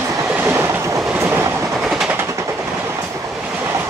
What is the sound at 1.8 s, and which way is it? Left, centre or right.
Train, centre.